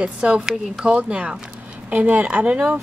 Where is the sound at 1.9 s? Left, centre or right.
Right.